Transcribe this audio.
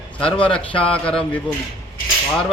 సర్వరక్షాకరం విభుం.